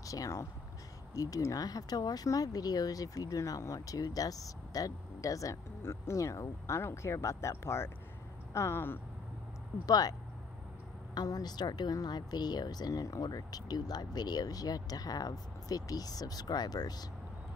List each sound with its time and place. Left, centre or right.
0.0 s speech: left
5.8 s speech: left
9.8 s speech: left
11.1 s speech: left